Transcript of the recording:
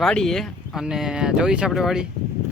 વાડીએ અને જોઈ છે આપણે વાડી.